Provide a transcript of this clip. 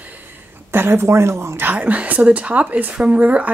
that I've worn in a long time. So the top is from River